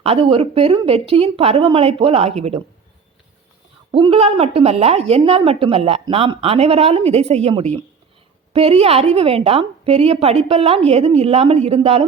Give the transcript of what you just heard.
அது ஒரு பெரும் வெற்றியின் பருவமழை போல் ஆகிவிடும். உங்களால் மட்டுமல்ல, என்னால் மட்டுமல்ல, நாம் அனைவராலும் இதை செய்ய முடியும். பெரிய அறிவு வேண்டாம், பெரிய படிப்பெல்லாம் ஏதும் இல்லாமல் இருந்தாலும்.